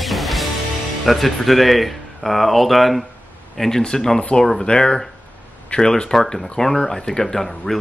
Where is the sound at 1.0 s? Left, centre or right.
Centre.